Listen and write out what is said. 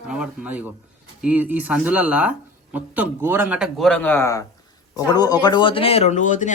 కనబడుతుంది. ఇగో ఈ సందులల్లా మొత్తం ఘోరంగా అంటే ఘోరంగా ఒకటి పోతున్నాయి, రెండు పోతున్నాయి.